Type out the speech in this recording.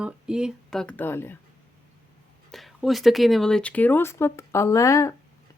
І так далі. Ось такий невеличкий розклад, але.